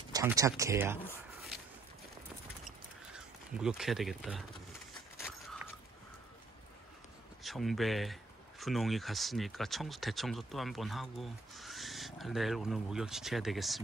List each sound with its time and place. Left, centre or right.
0.1 s speech: centre
3.5 s speech: centre
7.4 s speech: centre